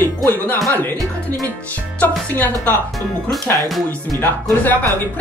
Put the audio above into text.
있고, 이거는 아마 래리 칼튼님이 직접 승인하셨다, 저는 뭐 그렇게 알고 있습니다. 그래서 약간 여기.